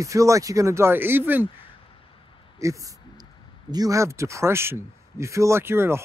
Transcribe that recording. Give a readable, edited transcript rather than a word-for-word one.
You feel like you're going to die, even if you have depression, you feel like you're in a